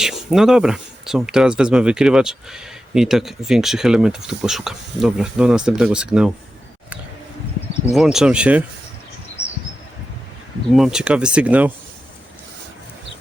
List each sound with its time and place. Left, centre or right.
0.0 s speech: centre
7.9 s speech: centre
9.4 s a sound: left
10.7 s speech: centre